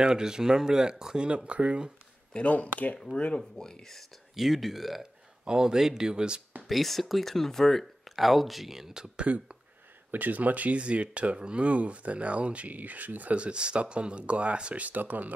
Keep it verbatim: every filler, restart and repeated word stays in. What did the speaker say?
Now just remember that cleanup crew, they don't get rid of waste. You do that. All they do is basically convert algae into poop, which is much easier to remove than algae, usually because it's stuck on the glass or stuck on the